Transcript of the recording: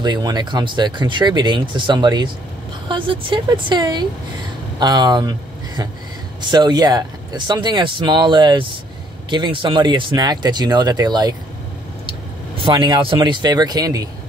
When it comes to contributing to somebody's positivity. So yeah, something as small as giving somebody a snack that you know that they like, finding out somebody's favorite candy.